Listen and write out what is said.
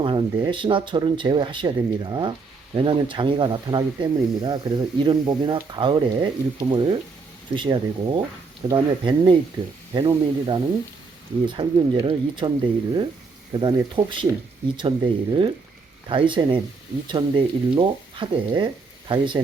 하는데 신화철은 제외하셔야 됩니다. 왜냐하면 장애가 나타나기 때문입니다. 그래서 이른 봄이나 가을에 일품을 주셔야 되고, 그 다음에 벤레이트, 베노밀이라는 이 살균제를 2000대 1, 그 다음에 톱신 2000대 1, 다이센엠 2000대 1로 하되 다이센.